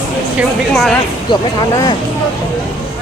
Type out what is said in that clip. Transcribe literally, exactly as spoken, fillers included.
เคมบิ๊กมาแล้วเกือบไม่ทันแน่